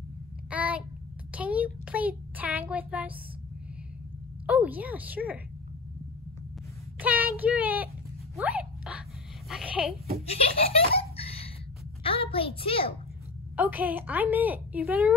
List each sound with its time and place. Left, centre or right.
0.5 s a sound: centre
4.5 s a woman's voice: centre
7.0 s speech: centre
8.4 s a sound: centre
10.6 s laughter: left
12.0 s a child's voice: left
13.6 s a woman's voice: centre